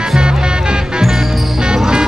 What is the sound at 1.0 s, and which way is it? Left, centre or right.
Music, centre.